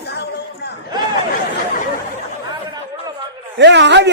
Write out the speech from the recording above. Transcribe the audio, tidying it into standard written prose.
ஏ ஆதி.